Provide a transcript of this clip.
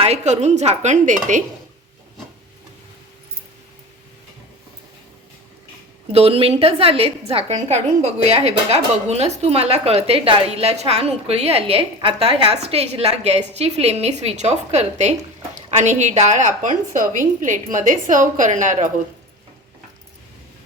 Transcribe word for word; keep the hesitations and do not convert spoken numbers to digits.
हाय करून झाकण देते. दोन मिनटं झालेत, झाकण काढून बघूया. हे बघा, बघूनच तुम्हाला कळते डाळीला छान उकळी आली आहे. आता ह्या स्टेजला गॅसची फ्लेम मी स्विच ऑफ करते आणि ही डाळ आपण सर्विंग प्लेटमध्ये सर्व करणार आहोत.